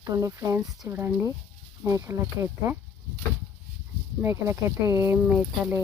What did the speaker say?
Friends చూడండి, మేకలకైతే ఏం మేత లేదు.